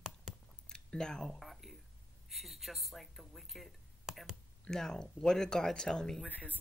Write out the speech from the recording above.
Now, You. She's just like the wicked and what did God tell me? With his.